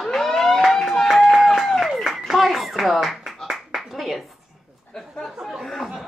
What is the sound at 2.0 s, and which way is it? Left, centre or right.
Speech, centre.